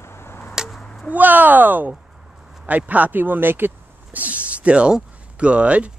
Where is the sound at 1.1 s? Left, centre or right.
Right.